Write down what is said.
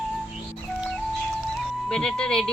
ব্যাটারটা রেডি।